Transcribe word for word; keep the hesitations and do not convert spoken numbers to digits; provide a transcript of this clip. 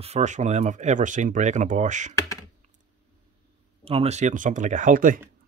The first one of them I've ever seen break on a Bosch. Normally see it in something like a Hilti.